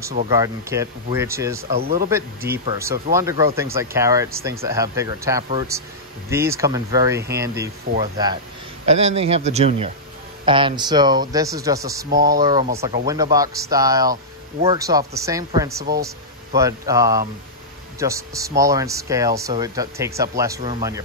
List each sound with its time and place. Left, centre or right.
0.3 s speech: centre
1.8 s speech: right
2.0 s speech: centre